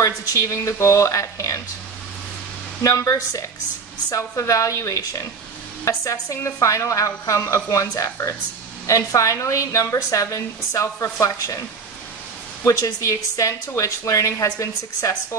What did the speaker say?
Towards achieving the goal at hand. Number 6, self-evaluation, assessing the final outcome of one's efforts. And finally, number 7, self-reflection, which is the extent to which learning has been successful.